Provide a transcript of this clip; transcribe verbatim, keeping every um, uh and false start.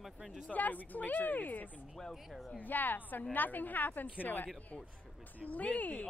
My friend, just that Yes, way we can make sure it gets please. taken well care of. Yes, so nothing Very nice. Can I happens to it. get a portrait with you? Please. With the